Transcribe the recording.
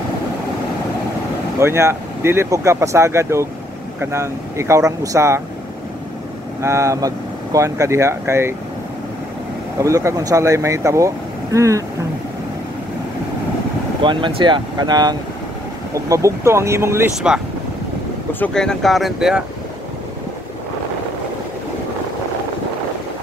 O nya, dili pud ka pasagad og kanang ikaw rang usa nga magkuan ka diha kay kabalo ka kung salay mahitabo. Kuan man siya kanang og mabugto ang imong leash ba. Kusog kay ng current diha.